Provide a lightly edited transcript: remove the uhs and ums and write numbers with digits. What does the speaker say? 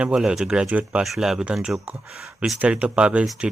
বলা হয়েছে গ্র্যাজুয়েট পাশ হলে আবেদনযোগ্য। বিস্তারিত পাবে।